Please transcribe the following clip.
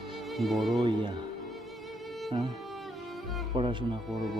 বড় অইয়া, হ্যাঁ, পড়াশোনা করব।